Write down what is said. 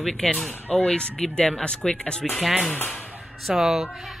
We can always give them as quick as we can. So.